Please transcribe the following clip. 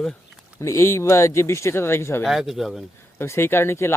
মানে এই যে বৃষ্টি হচ্ছে তাতে কিছু হবে না? হ্যাঁ, কিছু হবে না। তো সেই কারণে কি?